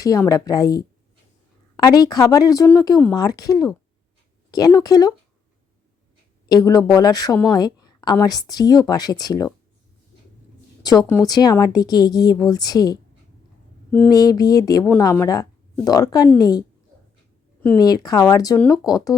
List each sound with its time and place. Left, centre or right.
0.0 s speech: centre
6.5 s speech: centre
10.8 s speech: centre